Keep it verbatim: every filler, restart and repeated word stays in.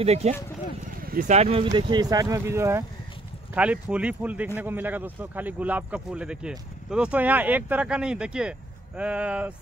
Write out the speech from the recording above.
देखिए इस साइड में भी देखिए, इस साइड में भी जो है खाली फूल ही फूल देखने को मिलेगा दोस्तों, खाली गुलाब का फूल है देखिए। तो दोस्तों यहाँ एक तरह का नहीं, देखिए।